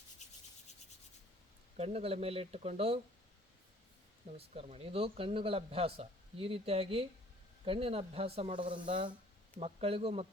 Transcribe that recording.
ಕಣ್ಣುಗಳ ಮೇಲೆ ಇಟ್ಟುಕೊಂಡು ನಮಸ್ಕಾರ ಮಾಡಿ. ಇದು ಕಣ್ಣುಗಳ ಅಭ್ಯಾಸ. ಈ ರೀತಿಯಾಗಿ ಕಣ್ಣಿನ ಅಭ್ಯಾಸ ಮಾಡೋದ್ರಿಂದ ಮಕ್ಕಳಿಗೂ ಮತ್ತು.